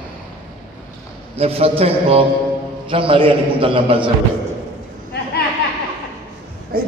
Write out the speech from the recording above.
Nel frattempo Gianmaria ni cunta na barzelletta. E